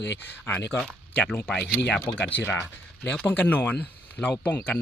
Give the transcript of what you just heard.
ยนี่ก็จัดลงไปนี่ยาป้องกันเชื้อรา แล้วป้องกันหนอนเราป้องกัน